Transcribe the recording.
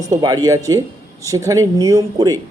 বাড়ি আছে সেখানে নিয়ম করে।